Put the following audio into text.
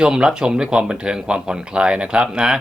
ชมรับชมด้วยความบันเทิงความผ่อนคลายนะครับนะ